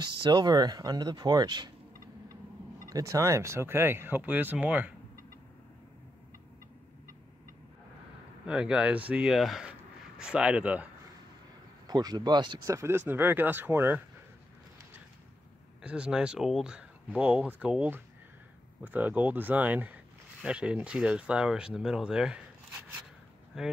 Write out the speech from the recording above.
Silver under the porch. Good times. Okay, hopefully there's some more. Alright guys, the side of the porch of the bust, except for this in the very last corner. This is a nice old bowl with gold, with a gold design. Actually, I didn't see those flowers in the middle there. Very